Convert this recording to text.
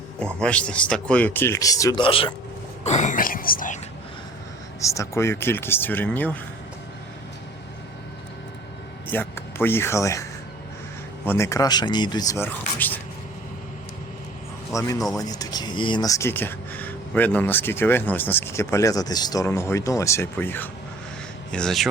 О, бачите, з такою кількістю даже. Блін, не знаю як. З такою кількістю ремнів. Як поїхали. Вони крашені, йдуть зверху, бачите. Ламіновані такі. І наскільки видно, наскільки вигнулось, наскільки палета десь в сторону гойднулася і поїхав. І за чого?